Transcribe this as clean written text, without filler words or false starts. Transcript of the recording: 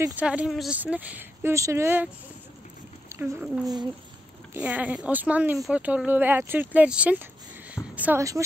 Türk Tarih Müzesi'nde bir sürü yani Osmanlı İmparatorluğu veya Türkler için savaşmış.